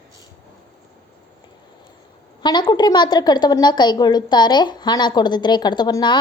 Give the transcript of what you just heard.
ಹಣ ಕೊಟ್ಟರೆ ಮಾತ್ರ ಕಡತವನ್ನು ಕೈಗೊಳ್ಳುತ್ತಾರೆ, ಹಣ ಕೊಡದಿದ್ದರೆ ಕಡತವನ್ನು.